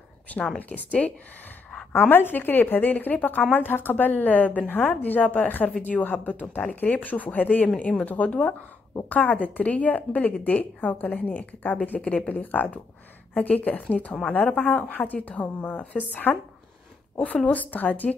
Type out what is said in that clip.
باش نعمل كاس تاي. عملت الكريب، هذه الكريب عملتها قبل بنهار déjà، آخر فيديو هبطته نتاع الكريب. شوفوا هذيا من قيمة غدوه وقاعدة طرية بالقدا. هاكا لهنا كعبه الكريب اللي قعدوا هكاك، اثنيتهم على أربعة وحطيتهم في الصحن، وفي الوسط غاديك.